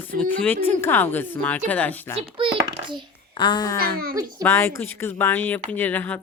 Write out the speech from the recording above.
Bu küvetin kavgası mı arkadaşlar? Aa, baykuş kız banyo yapınca rahat.